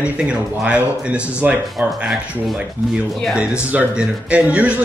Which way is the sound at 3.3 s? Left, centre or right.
Centre.